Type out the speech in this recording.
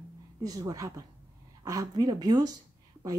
This is what happened. I have been abused by.